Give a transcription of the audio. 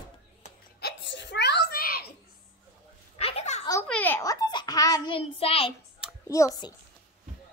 It's frozen! I cannot open it. What does it have inside? You'll see.